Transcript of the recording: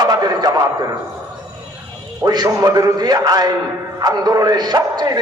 আমাদের জামাতের বৈষম্য বিরোধী আইন আন্দোলনের সবচেয়ে।